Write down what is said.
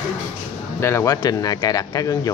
Đây là quá trình cài đặt các ứng dụng.